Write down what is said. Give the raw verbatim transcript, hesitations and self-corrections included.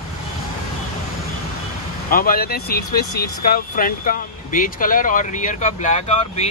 अब आ जाते हैं सीट्स पे। सीट्स का फ्रंट का बेज कलर और रियर का ब्लैक है, और बेज।